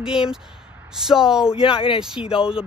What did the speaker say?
games, so you're not going to see those.